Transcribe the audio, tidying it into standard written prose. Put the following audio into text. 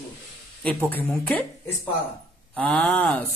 ¿El Pokémon qué? Espada. Ah,